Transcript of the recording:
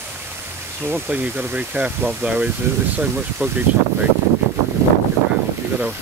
So one thing you've got to be careful of though is there's so much buggy traffic. When you're walking around, you've got to